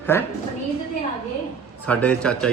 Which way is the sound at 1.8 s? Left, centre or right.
Centre.